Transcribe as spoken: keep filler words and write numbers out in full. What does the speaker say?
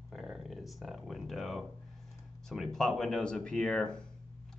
Where is that window? So many plot windows appear.